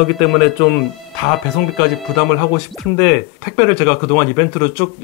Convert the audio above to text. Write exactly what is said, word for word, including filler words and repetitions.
그렇기 때문에 좀 다 배송비까지 부담을 하고 싶은데 택배를 제가 그동안 이벤트로 쭉